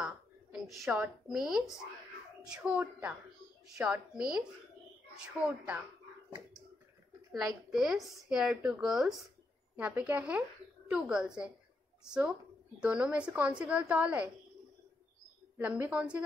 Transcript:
And short means chota. Short means chota. Like this, here are two girls. यहाँ पे क्या है? Two girls है. So दोनों में से कौन सी गर्ल टॉल है? लंबी कौन सी?